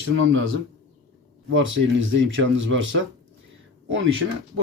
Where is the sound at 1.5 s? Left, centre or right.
Right.